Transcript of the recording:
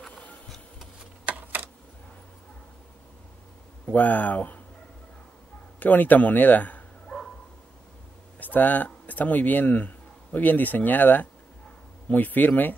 Wow, qué bonita moneda. Está muy bien diseñada, muy firme.